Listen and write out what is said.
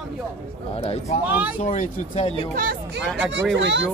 All right. But I'm sorry to tell you, I agree with you.